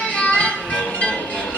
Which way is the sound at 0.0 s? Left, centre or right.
Left.